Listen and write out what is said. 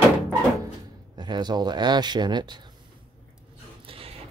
that has all the ash in it.